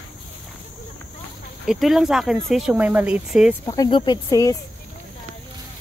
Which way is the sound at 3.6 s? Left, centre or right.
Centre.